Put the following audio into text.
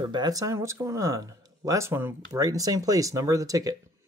Or bad sign? What's going on? Last one, right in the same place, number of the ticket.